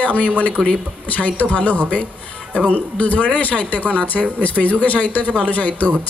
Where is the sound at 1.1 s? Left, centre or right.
Left.